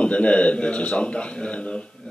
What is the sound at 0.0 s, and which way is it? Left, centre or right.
A man's voice, left.